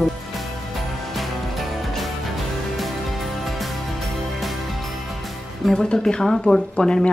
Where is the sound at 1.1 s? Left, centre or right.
Centre.